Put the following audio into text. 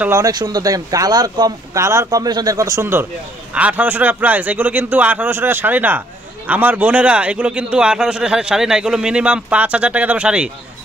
অনেক সুন্দর দেখেন, কালার কম্বিনেশন দেখেন কত সুন্দর। 1800 টাকা প্রাইস। এগুলো কিন্তু 1800 টাকা শাড়ি না আমার বোনেরা, এগুলো কিন্তু 1800 টাকা শাড়ি না, এগুলো মিনিমাম 5000 টাকা দাম শাড়ি।